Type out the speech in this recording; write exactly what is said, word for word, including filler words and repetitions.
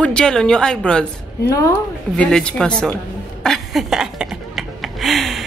Put gel on your eyebrows. No. Village person.